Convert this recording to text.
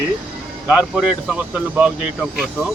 Corporate సంస్థలను బాగు చేయటం కోసం.